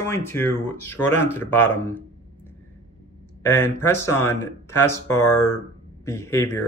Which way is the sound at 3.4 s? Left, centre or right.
Centre.